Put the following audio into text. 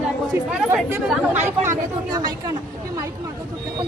Mic मागत होते, ऐका ना, ते माईक मागत होते पण.